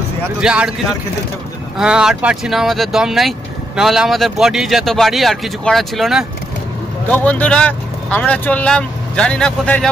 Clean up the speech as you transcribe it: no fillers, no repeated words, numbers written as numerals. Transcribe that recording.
যে আর কিছু, হ্যাঁ আর পারছি না, আমাদের দম নাই, নাহলে আমাদের বডি যেত বাড়ি, আর কিছু করার ছিল না। তো বন্ধুরা আমরা চললাম, জানি না কোথায় যাব।